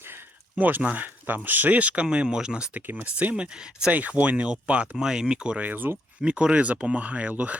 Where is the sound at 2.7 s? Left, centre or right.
Right.